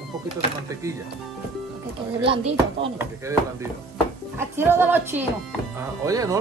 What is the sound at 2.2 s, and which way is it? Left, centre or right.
Speech, centre.